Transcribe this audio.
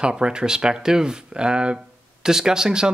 Retrospective, discussing something.